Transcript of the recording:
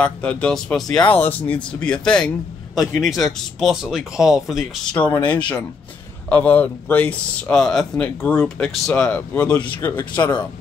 Fact that Deus Specialis needs to be a thing. Like, you need to explicitly call for the extermination of a race, ethnic group, religious group, etc.